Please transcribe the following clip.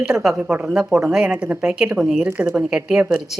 Filter coffee powder இருந்தால் போடுங்க. எனக்கு இந்த பேக்கெட் கொஞ்சம் இருக்குது, கொஞ்சம் கட்டியாக போயிருச்சு.